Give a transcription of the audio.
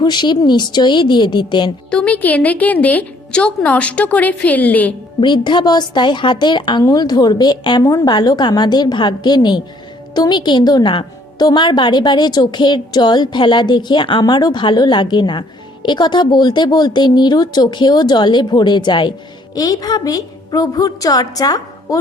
শিব নিশ্চয়ই দিয়ে দিতেন। তুমি কেঁদে কেঁদে চোখ নষ্ট করে ফেললে। বৃদ্ধাবস্থায় হাতের আঙুল ধরবে এমন বালক আমাদের ভাগ্যে নেই। তুমি কেঁদো না, তোমার বারে বারে চোখের জল ফেলা দেখে আমারও ভালো লাগে না। একথা বলতে বলতে নীরুর চোখেও জলে ভরে যায়। এইভাবে প্রভুর চর্চা ও